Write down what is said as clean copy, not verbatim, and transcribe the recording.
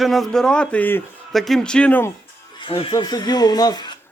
Назбирати, і таким чином це все діло у нас.